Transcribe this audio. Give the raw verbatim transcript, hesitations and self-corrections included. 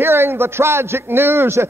Hearing the tragic news.